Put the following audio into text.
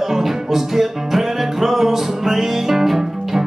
Was getting pretty close to me.